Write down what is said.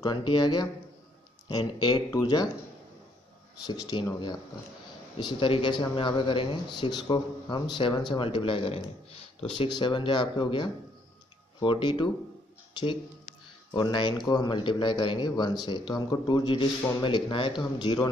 20 आ गया, एंड 8 2 जा 16 हो गया आपका। इसी तरीके से हम यहाँ पे करेंगे, 6 को हम 7 से मल्टीप्लाई करेंगे तो 6 7 जा आपके हो गया 42, ठीक, और 9 को हम मल्टीप्लाई करेंगे 1 से, तो हमको 2 डिजिट्स फॉर्म में लिखना है, तो हम 0।